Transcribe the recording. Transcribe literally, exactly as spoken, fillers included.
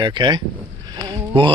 Okay. Whoa.